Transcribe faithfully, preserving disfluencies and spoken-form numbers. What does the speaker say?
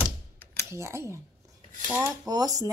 Kaya ayan. Tapos,